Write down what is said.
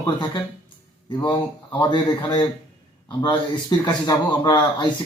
করে থাকেন। এবং আমাদের এখানে আমরা এসপির কাছে যাব, আমরা আইসি।